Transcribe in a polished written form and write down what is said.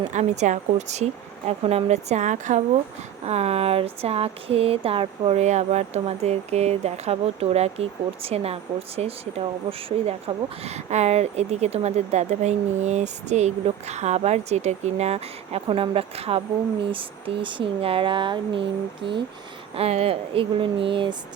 আমি চা করছি, এখন আমরা চা খাবো। আর চা খেয়ে তারপরে আবার তোমাদেরকে দেখাবো তোরা কি করছে না করছে, সেটা অবশ্যই দেখাবো। আর এদিকে তোমাদের দাদাভাই নিয়ে এসছে এগুলো খাবার, যেটা কিনা এখন আমরা খাবো, মিষ্টি, সিঙ্গারা, নিমকি, এগুলো নিয়ে এসছে।